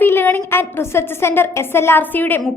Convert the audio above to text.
Learning and Research Centre SLRCയുടെ.